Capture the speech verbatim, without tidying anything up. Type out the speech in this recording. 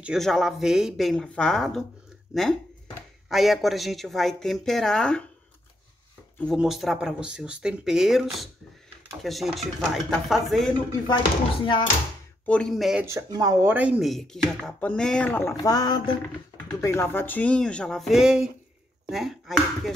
Eu já lavei, bem lavado, né? Aí, agora a gente vai temperar. Vou mostrar pra você os temperos que a gente vai tá fazendo e vai cozinhar por, em média, uma hora e meia. Aqui já tá a panela lavada, tudo bem lavadinho, já lavei, né? Aí aqui a